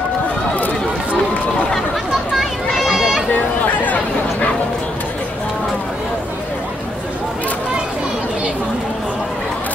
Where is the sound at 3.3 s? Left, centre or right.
Left.